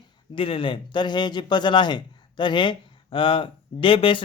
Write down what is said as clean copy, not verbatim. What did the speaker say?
दिलेलं आहे. तर हे जे पझल आहे, तर हे डे बेस्ड.